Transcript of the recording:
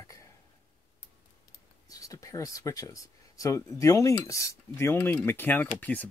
It's just a pair of switches. So the only mechanical piece of